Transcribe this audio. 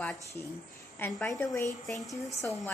Watching. And by the way, thank you so much.